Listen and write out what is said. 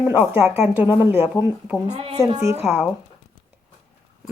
มันออกจากกันจนว่ามันเหลือผมเส้นสีขาว